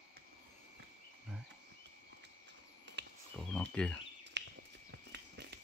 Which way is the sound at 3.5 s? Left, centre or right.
Centre.